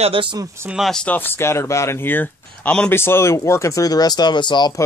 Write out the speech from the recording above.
Yeah, there's some nice stuff scattered about in here. I'm going to be slowly working through the rest of it, so I'll